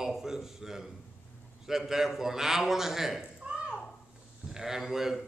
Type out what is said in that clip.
Office and sat there for an hour and a half. And with